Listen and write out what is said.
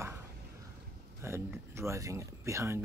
Driving behind.